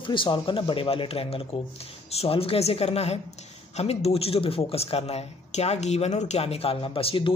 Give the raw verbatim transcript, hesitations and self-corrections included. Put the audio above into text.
फिर सॉल्व करना बड़े वाले ट्रायंगल को। सॉल्व कैसे करना है, हमें दो चीज़ों पे फोकस करना है, क्या गिवन और क्या निकालना, बस ये दो।